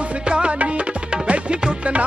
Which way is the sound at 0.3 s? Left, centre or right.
Right.